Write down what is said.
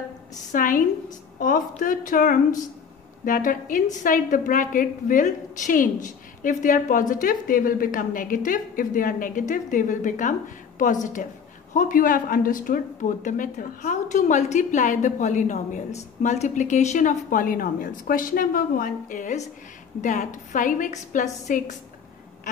Signs of the terms that are inside the bracket will change. If they are positive, they will become negative. If they are negative, they will become positive. Hope you have understood both the methods. How to multiply the polynomials. Multiplication of polynomials. Question number 1 is that 5x plus 6